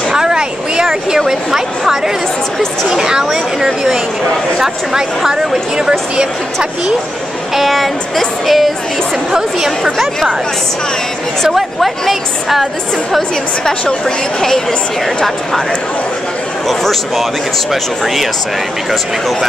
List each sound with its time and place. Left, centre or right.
0.1 s a sound: right
1.1 s a woman's voice: centre
5.8 s speech: right
7.5 s speech: centre
11.5 s speech: centre
13.7 s a woman's voice: left
16.6 s speech: centre